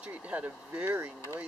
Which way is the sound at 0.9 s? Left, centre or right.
Right.